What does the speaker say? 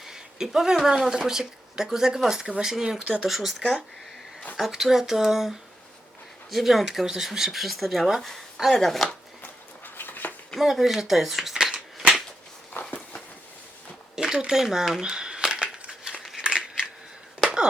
I powiem Wam, mam taką zagwozdkę, właśnie nie wiem, która to szóstka, a która to dziewiątka, już coś mi się przestawiała, ale dobra. Można powiedzieć, że to jest szóstka. I tutaj mam... O,